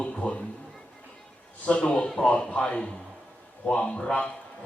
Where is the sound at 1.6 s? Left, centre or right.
Left.